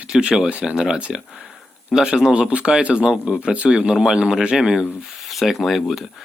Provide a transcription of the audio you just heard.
Підключилася генерація. Далі знову запускається, знову працює в нормальному режимі, все як має бути.